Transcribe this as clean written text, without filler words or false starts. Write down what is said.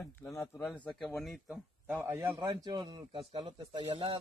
La naturaleza, qué bonito. Está allá el rancho, el cascalote está allá al lado.